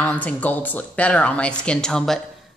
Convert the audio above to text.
And golds look better on my skin tone, but